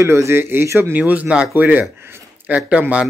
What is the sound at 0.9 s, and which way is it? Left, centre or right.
Speech, right.